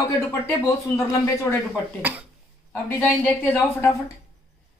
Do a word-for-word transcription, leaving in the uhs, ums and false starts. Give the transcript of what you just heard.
के दुपट्टे बहुत सुंदर लंबे चौड़े दुपट्टे। अब डिजाइन देखते जाओ फटाफट।